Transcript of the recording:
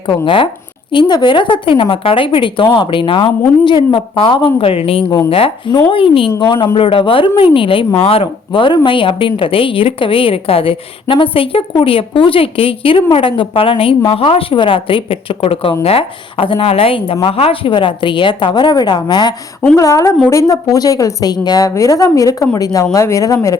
இந்த விரதத்தை நம்ம கடைபிடித்தோம் அப்படின்னா முன்ஜென்ம பாவங்கள் நீங்குங்க, நோய் நீங்கும், நம்மளோட வறுமை நிலை மாறும். வறுமை அப்படின்றதே இருக்கவே இருக்காது. நம்ம செய்யக்கூடிய பூஜைக்கு இருமடங்கு பலனை மகா சிவராத்திரி பெற்றுக் கொடுக்கோங்க. அதனால இந்த மகா சிவராத்திரியை தவற விடாம உங்களால முடிந்த பூஜைகள் செய்யுங்க. விரதம் இருக்க முடிந்தவங்க விரதம்.